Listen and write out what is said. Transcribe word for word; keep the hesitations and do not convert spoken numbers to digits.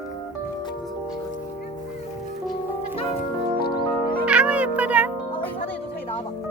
아, 예뻐라. 어, 자기 자기 나와봐.